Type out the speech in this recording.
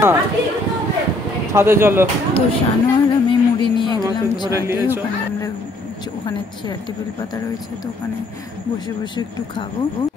ছাদে চলো। তো শানু আর আমি মুড়ি নিয়ে গেলাম ছাদে। ওখানে চেয়ার টেবিল পাতা রয়েছে, তো ওখানে বসে বসে একটু খাবো।